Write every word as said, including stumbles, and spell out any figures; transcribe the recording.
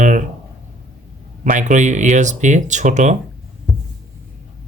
Micro USB ছোট।